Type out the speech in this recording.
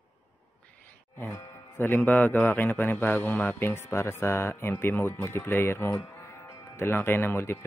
Ayan. So, halimbawa, gawa kayo ng panibagong mappings para sa MP mode, multiplayer mode. Punta lang kayo ng multiplayer.